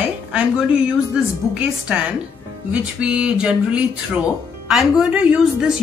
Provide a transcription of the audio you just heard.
I'm going to use this bouquet stand, which we generally throw. I'm going to use this